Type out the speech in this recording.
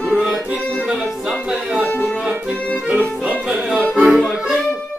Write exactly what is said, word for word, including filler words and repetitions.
קורקים בלב שמח, קורקים בלב שמח, קורקים.